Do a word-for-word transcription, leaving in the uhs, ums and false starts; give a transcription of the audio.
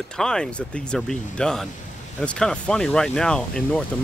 The times that these are being done, and it's kind of funny right now in North America.